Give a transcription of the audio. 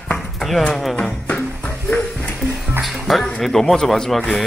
이야. 아, 넘어져 마지막에.